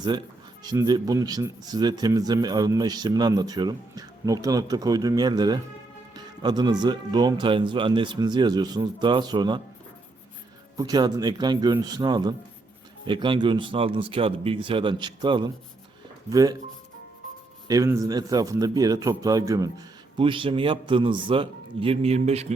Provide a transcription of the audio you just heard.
Şimdi bunun için size temizleme, arınma işlemini anlatıyorum. Nokta nokta koyduğum yerlere adınızı, doğum tarihinizi ve anne isminizi yazıyorsunuz. Daha sonra bu kağıdın ekran görüntüsünü alın. Ekran görüntüsünü aldığınız kağıdı bilgisayardan çıktı alın ve evinizin etrafında bir yere toprağa gömün. Bu işlemi yaptığınızda 20-25 gün